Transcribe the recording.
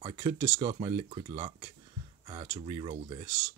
I could discard my Liquid Luck to re-roll this.